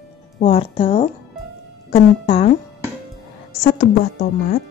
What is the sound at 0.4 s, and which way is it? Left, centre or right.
Speech, centre.